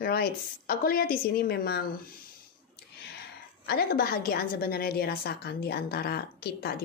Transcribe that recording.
Right, aku lihat di sini memang ada kebahagiaan sebenarnya dia rasakan di antara kita di.